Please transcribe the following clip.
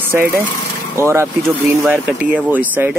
Side है और आपकी जो ग्रीन वायर कटी है वो इस साइड है।